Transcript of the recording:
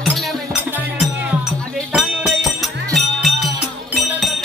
அதை தான்.